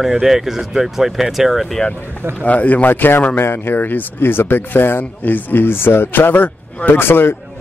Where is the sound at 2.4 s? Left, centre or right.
Left.